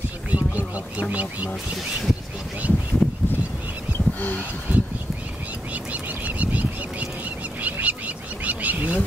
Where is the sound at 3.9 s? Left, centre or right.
Left.